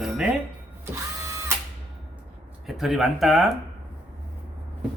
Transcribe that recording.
다음에 배터리 만땅.